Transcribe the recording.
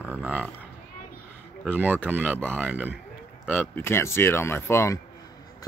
Or not. There's more coming up behind him. But you can't see it on my phone.